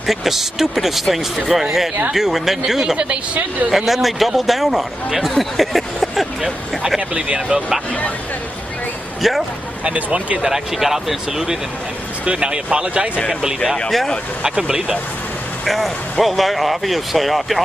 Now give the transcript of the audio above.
Pick the stupidest things to go ahead and do, and then do them. The things that they should do. And then they double down on it. Yep. Yep. I can't believe the NFL is backing him on it. Yeah. And this one kid that actually got out there and saluted and stood, now he apologized. I can't believe that. Yeah. I couldn't believe that. Yeah. Well, obviously,